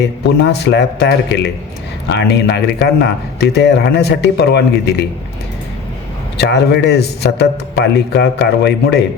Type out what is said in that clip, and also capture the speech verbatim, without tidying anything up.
पुन्हा स्लॅब तयार केले आणि नागरिकांना तिथे राहण्यासाठी परवानगी दिली. चार वेळेस सतत पालिका कारवाईमुळे.